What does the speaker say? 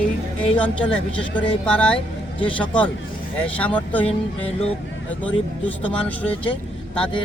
এই অঞ্চলে বিশেষ করে এই পাড়ায় যে সকল সামর্থ্যহীন লোক, গরিব দুস্থ মানুষ রয়েছে, তাদের।